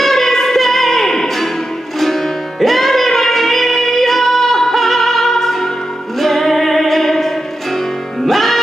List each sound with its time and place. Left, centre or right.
0.0 s music: centre